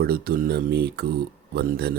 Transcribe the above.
పడుతున్న మీకు వందన.